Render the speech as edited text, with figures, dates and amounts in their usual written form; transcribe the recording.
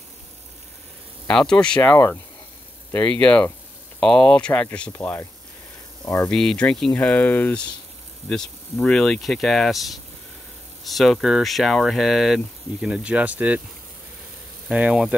Outdoor shower. There you go. All Tractor Supply. RV drinking hose. This really kick-ass soaker shower head. You can adjust it. Hey, I want that.